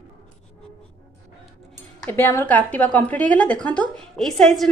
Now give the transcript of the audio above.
ଏବେ ଆମର କାଟିବା କମ୍ପ୍ଲିଟ୍ ହେଇଗଲା। ଦେଖନ୍ତୁ, ଏଇ ସାଇଜ୍ରେ।